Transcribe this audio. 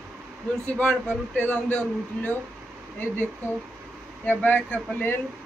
जुणसी बाहण पर लुटे जांदे हो लूट ल्यो। ये देखो, या बैक है प्लेन।